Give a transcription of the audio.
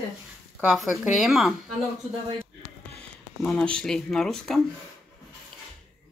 Кафе Крема. Она вот сюда войдет. Мы нашли на русском.